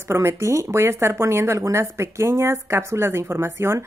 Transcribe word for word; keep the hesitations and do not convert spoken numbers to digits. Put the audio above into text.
Prometí, voy a estar poniendo algunas pequeñas cápsulas de información.